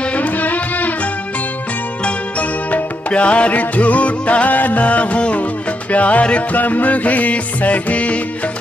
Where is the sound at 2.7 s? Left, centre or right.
Left.